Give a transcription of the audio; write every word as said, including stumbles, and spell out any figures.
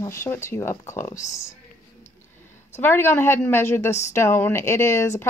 I'll show it to you up close. So I've already gone ahead and measured the stone. It is